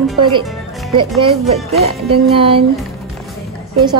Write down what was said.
Red velvet ke dengan kuih.